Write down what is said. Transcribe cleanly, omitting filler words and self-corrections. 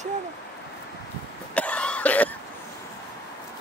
Channel.